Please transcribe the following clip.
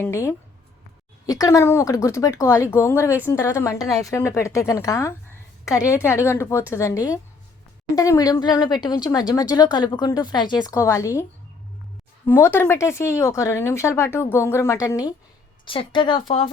అండి. ఇక్కడ మనము ఒకటి గుర్తుపెట్టుకోవాలి, గోంగూర వేసిన తర్వాత మంటని హై ఫ్లేమ్లో పెడితే కనుక కర్రీ అయితే అడుగంటిపోతుందండి. మంటని మీడియం ఫ్లేమ్లో పెట్టి ఉంచి మధ్య మధ్యలో కలుపుకుంటూ ఫ్రై చేసుకోవాలి. మూతను పెట్టేసి ఒక 2 నిమిషాల పాటు గోంగూర మటన్ని చక్కగా.